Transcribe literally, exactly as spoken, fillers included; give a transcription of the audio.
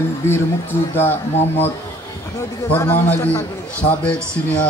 বীর মুক্তিযোদ্ধা মোহাম্মদ ফরমান আলী, সাবেক সিনিয়র।